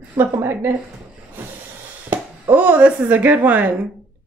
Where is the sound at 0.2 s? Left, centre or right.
Right.